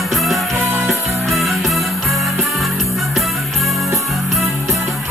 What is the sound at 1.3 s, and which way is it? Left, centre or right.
Music, centre.